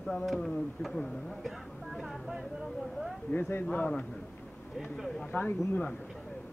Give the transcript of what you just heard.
చెప్పు, ఏ సైజు కావాలంటున్నాడు? కానీ గుందులు అంట.